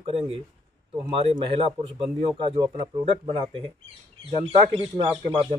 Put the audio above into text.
करेंगे तो हमारे महिला पुरुष बंदियों का जो अपना प्रोडक्ट बनाते हैं, जनता के बीच में आपके माध्यम।